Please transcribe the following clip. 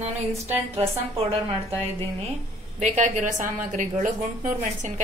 ನಾನು instant rasam powder ಮಾಡ್ತಾ ಇದ್ದೀನಿ. ಬೇಕಾಗಿರೋ ಸಾಮಗ್ರಿಗಳು: ಗುಂಟ್ನೂರು ಮೆಣಸಿನ್ಕಾಯಿ.